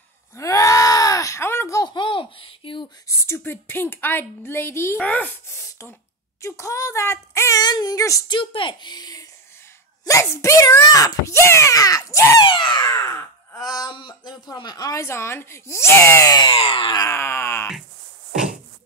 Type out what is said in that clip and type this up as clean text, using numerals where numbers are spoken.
I want to go home, you stupid pink-eyed lady. Don't you call that, and you're stupid. Let's beat her up! Yeah! Yeah! Let me put all my eyes on. Yeah!